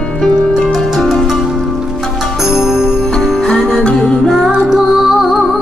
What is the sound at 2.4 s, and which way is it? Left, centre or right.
Music, centre.